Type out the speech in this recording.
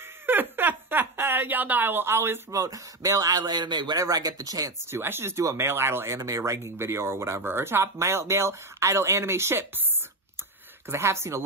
Y'all know I will always promote male idol anime whenever I get the chance to. I should just do a male idol anime ranking video or whatever. Or top male idol anime ships. Because I have seen a